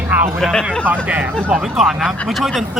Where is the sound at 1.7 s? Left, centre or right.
Centre.